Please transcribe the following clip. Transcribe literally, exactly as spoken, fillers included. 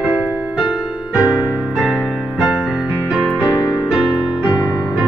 (no speech)